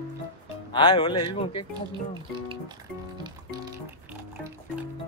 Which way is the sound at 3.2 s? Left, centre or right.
Centre.